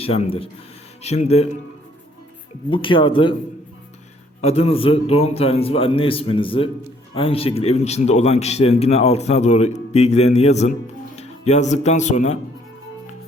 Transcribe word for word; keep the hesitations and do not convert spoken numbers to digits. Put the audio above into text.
İşlemdir. Şimdi bu kağıdı adınızı, doğum tarihinizi ve anne isminizi, aynı şekilde evin içinde olan kişilerin yine altına doğru bilgilerini yazın. Yazdıktan sonra